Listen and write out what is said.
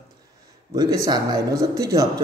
Với cái sàn này nó rất thích hợp cho.